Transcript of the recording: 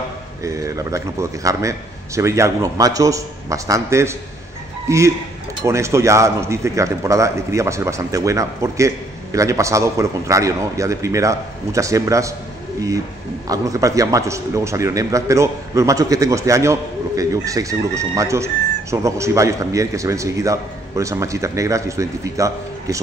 La verdad que no puedo quejarme. Se ven ya algunos machos, bastantes, y con esto ya nos dice que la temporada de cría va a ser bastante buena, porque el año pasado fue lo contrario, ¿no? Ya de primera muchas hembras y algunos que parecían machos luego salieron hembras, pero los machos que tengo este año, lo que yo sé seguro que son machos, son rojos y bayos también, que se ven enseguida por esas manchitas negras, y esto identifica que son